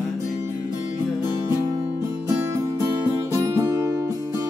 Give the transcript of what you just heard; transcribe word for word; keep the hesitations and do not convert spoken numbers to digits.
Hallelujah.